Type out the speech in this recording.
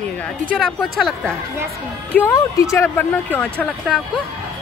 Teacher आपको अच्छा लगता है? Yes ma'am. क्यों टीचर बनना क्यों अच्छा लगता है आपको?